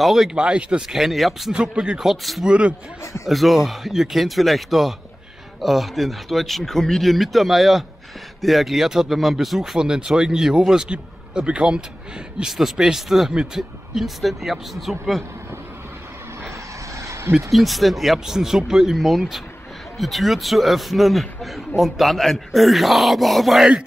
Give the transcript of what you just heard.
Traurig war ich, dass keine Erbsensuppe gekotzt wurde. Also ihr kennt vielleicht da den deutschen Comedian Mittermeier, der erklärt hat, wenn man Besuch von den Zeugen Jehovas bekommt, ist das Beste mit Instant-Erbsensuppe im Mund die Tür zu öffnen und dann ein "Ich habe auf euch